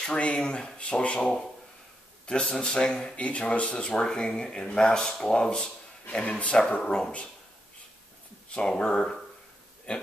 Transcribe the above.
Extreme social distancing. Each of us is working in masks, gloves, and in separate rooms. So we're